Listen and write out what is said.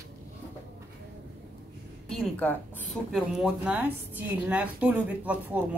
Новинка супер модная, стильная. Кто любит платформу?